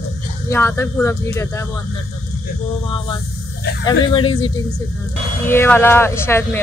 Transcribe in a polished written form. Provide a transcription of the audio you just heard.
यहाँ तक पूरा भीड़ रहता है, वो अंदर तक, वो वहाँ everybody is eating सिंघाड़ा। ये वाला शायद मेरा।